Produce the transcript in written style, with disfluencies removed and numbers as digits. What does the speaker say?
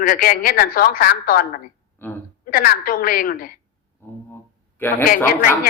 ก็แกงเห็ดนั่นสองสามตอนบัดนี้ มันจะน้ำจงเลงนั่นเด้ อ๋อ แกงเห็ดสองสามต